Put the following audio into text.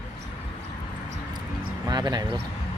มาไปไหนไม่รู้